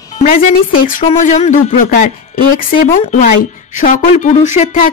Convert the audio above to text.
আমরা জানি sex chromosome দু প্রকার, এক্স এবং ওয়াই। সকল পুরুষের থাকে।